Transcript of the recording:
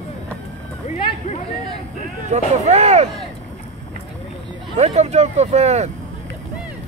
Jump the fence! Make them jump the fence!